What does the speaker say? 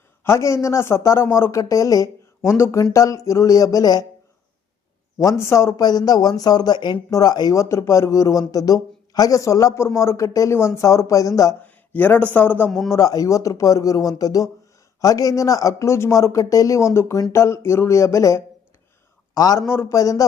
ಹಾಗೆ ಇಂದಿನ ಸತಾರ ಮಾರುಕಟ್ಟೆಯಲ್ಲಿ ಒಂದು ಕ್ವಿಂಟಲ್ ಈರುಳ್ಳಿಯ ಬೆಲೆ 1000 ರೂಪಾಯಿದಿಂದ 1850 ರೂಪಾಯಿವರೆಗೂ ಇರುವಂಥದ್ದು. ಹಾಗೆ ಸೊಲ್ಲಾಪುರ ಮಾರುಕಟ್ಟೆಯಲ್ಲಿ 1000 ರೂಪಾಯಿದಿಂದ 2350 ರೂಪಾಯಿವರೆಗೂ ಇರುವಂಥದ್ದು. ಹಾಗೆ ಇಂದಿನ ಅಕ್ಲೂಜ್ ಮಾರುಕಟ್ಟೆಯಲ್ಲಿ ಒಂದು ಕ್ವಿಂಟಲ್ ಈರುಳ್ಳಿಯ ಬೆಲೆ 600 ರೂಪಾಯಿದಿಂದ.